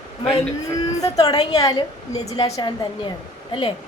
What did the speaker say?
നമ്മൾ എന്ത് തുടങ്ങിയാലും നജില ഷാൻ തന്നെയാണ് അല്ലേ?